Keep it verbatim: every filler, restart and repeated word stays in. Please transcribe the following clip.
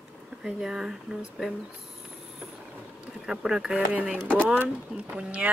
Allá nos vemos. Acá por acá ya viene Ivonne, un cuñado.